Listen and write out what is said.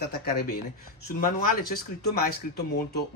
Attaccare bene. Sul manuale c'è scritto, ma è scritto molto.